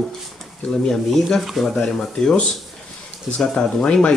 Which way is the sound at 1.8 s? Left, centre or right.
Centre.